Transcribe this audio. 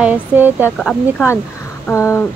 Ase apni khan.